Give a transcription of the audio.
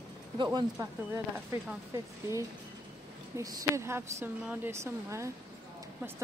We've got ones back over there that are £3.50. They should have some around here somewhere. Must